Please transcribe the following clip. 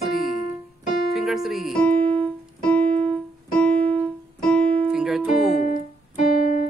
3. Finger 3. Finger 2.